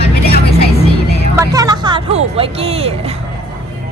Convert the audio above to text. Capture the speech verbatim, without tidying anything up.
มันไม่ได้เอาไปใส่สีแล้ว มันแค่ราคาถูกไว้กี้